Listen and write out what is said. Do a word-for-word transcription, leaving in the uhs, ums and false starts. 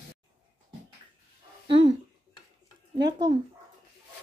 Hmm. Lihat dong.